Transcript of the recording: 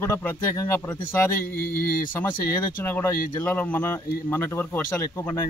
కూడా ప్రత్యేకంగా ప్రతిసారి ఈ సమస్య ఏదొచ్చినా కూడా ఈ జిల్లాలో మొన్నటి వరకు వర్షాలు ఎక్కువ పడినాయి.